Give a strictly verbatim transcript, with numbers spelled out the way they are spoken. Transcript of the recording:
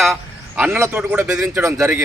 అన్నలతోటి కూడా బెదిరించడం జరిగింది.